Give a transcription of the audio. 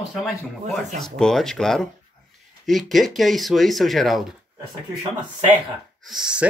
Mostrar mais uma, pode? Pode, claro. E o que é isso aí, seu Geraldo? Essa aqui chama serra.